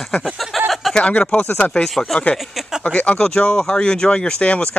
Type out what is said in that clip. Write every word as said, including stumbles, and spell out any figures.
Okay, I'm gonna post this on Facebook. Okay. Okay, Uncle Joe, how are you enjoying your stay in Wisconsin?